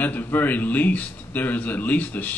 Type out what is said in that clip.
At the very least, there is at least a